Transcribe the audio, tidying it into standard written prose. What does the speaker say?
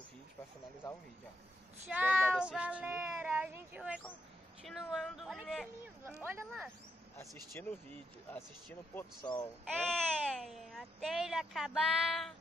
O vídeo para finalizar o vídeo, ó. Tchau, galera. A gente vai continuando, né? Olha Que lindo. Olha lá. Assistindo o vídeo, assistindo o pôr do sol. Né? É, até ele acabar.